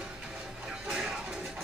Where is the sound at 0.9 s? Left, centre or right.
Centre.